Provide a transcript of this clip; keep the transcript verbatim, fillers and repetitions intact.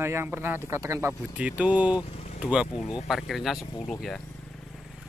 Yang pernah dikatakan Pak Budi itu dua puluh, parkirnya sepuluh ya.